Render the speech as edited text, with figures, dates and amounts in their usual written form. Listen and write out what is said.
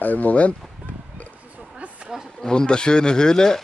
Einen Moment. Wunderschöne Höhle.